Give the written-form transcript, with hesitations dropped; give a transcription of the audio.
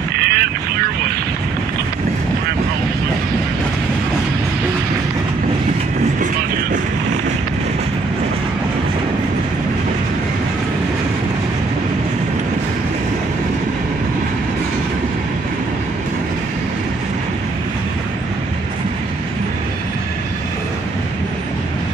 And clear west.